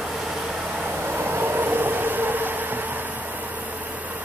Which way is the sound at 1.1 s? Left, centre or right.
Right.